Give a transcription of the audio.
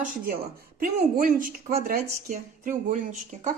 Ваше дело. Прямоугольнички, квадратики, треугольнички, как